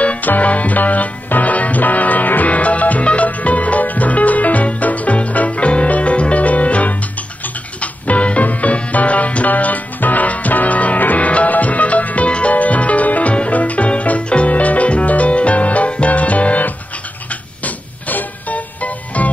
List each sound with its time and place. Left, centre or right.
0.0 s music: left